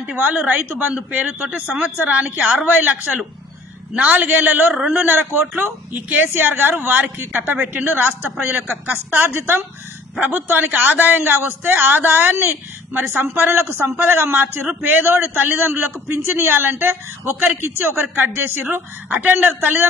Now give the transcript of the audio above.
వాళ్ళు రైతు బంధు పేరుతోటి సంవత్సరానికి 60 లక్షలు, 4 ఏళ్లలో 2.5 కోట్లు ఈ కేసీఆర్ గారు వారికి కట్టబెట్టిండు. రాష్ట్ర ప్రజల యొక్క కష్టార్జితం ప్రభుత్వానికి ఆదాయంగా వస్తే ఆదాయాన్ని మరి సంపన్నులకు సంపదగా మార్చిర్రు. పేదోడి తల్లిదండ్రులకు పింఛనియాలంటే ఒకరికిచ్చి ఒకరికి కట్ చేసిర్రు. అటెండర్ తల్లిదండ్రులు.